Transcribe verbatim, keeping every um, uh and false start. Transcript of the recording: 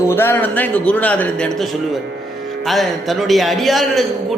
உதாரணம் தான் எங்கள் குருநாதர் இந்த இடத்த சொல்லுவார். அதை தன்னுடைய அடியார்களுக்கு.